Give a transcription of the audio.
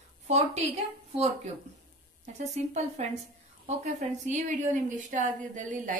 40ಗೆ 4 cube. That's a simple friends. Okay friends, ಈ video ನಿಮ್ಗೆ ಇಷ್ಟ ಆಗಿದ್ದಲ್ಲಿ ಲೈಕ್.